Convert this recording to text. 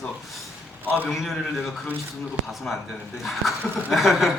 아, 명렬이를 내가 그런 시선으로 봐서는 안 되는데.